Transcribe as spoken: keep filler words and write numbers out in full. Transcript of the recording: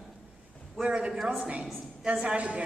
Where are the girls' names? Those are the